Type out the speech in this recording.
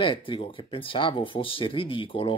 Elettrico, che pensavo fosse ridicolo.